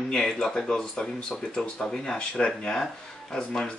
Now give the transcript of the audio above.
Mniej, dlatego zostawimy sobie te ustawienia średnie. Z moim